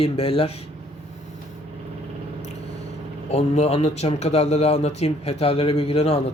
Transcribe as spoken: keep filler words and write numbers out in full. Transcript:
Beyler. Onu anlatacağım kadarları anlatayım. Heterlere bilgilerini anlatayım.